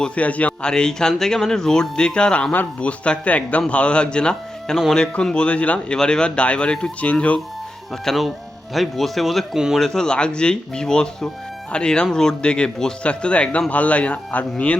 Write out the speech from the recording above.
বসে আছি। আর এইখান থেকে মানে রোড দেখে আর আমার বসে থাকতে একদম ভালো লাগছে না, কেন অনেকক্ষণ বসেছিলাম। এবার এবার ড্রাইভার একটু চেঞ্জ হোক, কেন ভাই বসে বসে কোমরে তো লাগছেই বিভৎস। আর এরম রোড দেখে বসে থাকতে তো একদম ভালো লাগে না। আর মেন।